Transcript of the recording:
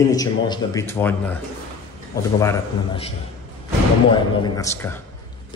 Će možda biti voljna odgovarati na moja novinarska.